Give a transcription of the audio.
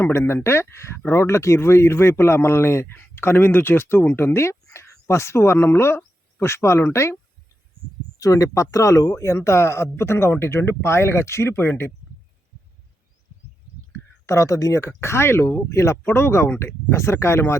పడిందంటే రోడ్లకి ఇరువైపులా మనల్ని కనువిందు చేస్తూ ఉంటుంది. పసుపు వర్ణంలో పుష్పాలు ఉంటాయి. చూడండి, పత్రాలు ఎంత అద్భుతంగా ఉంటాయి చూడండి, పాయలుగా చీలిపోయి ఉంటాయి. తర్వాత దీని యొక్క కాయలు ఇలా పొడవుగా ఉంటాయి, పెసరకాయలు.